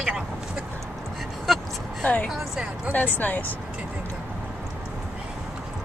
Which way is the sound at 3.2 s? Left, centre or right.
Left.